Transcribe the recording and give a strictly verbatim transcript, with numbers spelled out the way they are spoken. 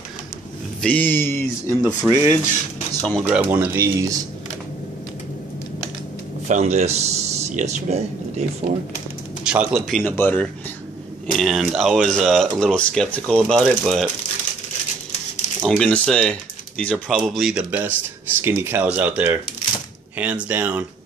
These in the fridge. So I'm gonna grab one of these. I found this yesterday, the day before. Chocolate peanut butter. And I was uh, a little skeptical about it, but I'm gonna say these are probably the best skinny cows out there. Hands down.